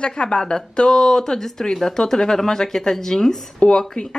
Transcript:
Acabada tô destruída, tô levando uma jaqueta jeans. O óculos.